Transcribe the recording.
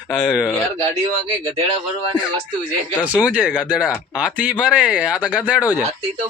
યાર, ગાડીમાં કઈ ગધેડા ભરવાની વસ્તુ છે? તો શું છે ગધેડા? હાથી ભરે, આ તો ગધેડો છે. હાથી તો.